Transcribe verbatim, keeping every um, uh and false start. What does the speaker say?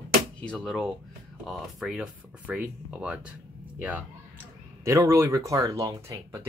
He's a little uh, afraid of afraid, but yeah, they don't really require a long tank, but they